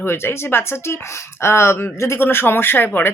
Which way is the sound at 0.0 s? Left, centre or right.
Left.